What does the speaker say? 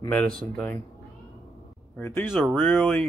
medicine thing. All right, these are really